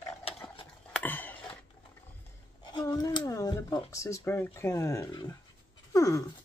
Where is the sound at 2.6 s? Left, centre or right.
Centre.